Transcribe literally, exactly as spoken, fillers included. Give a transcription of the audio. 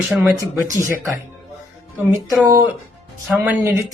વ્યસનમાંથી બચી શકાય. તો મિત્રો, સામાન્ય રીતે.